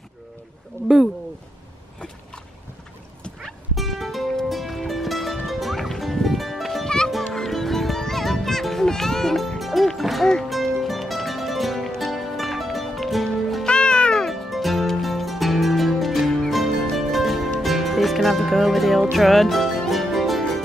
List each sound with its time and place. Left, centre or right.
3.7 s music: centre
6.8 s music: left
7.3 s music: centre
9.6 s music: centre
13.7 s music: left
14.3 s music: centre